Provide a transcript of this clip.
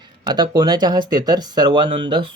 आता कोणाच्या हस्ते? तर सर्वानंद.